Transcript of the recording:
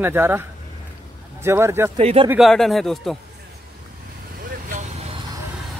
नज़ारा जबरदस्त है। इधर भी गार्डन है दोस्तों।